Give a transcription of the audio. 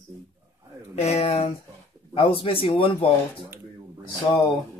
And I was missing 1 volt, so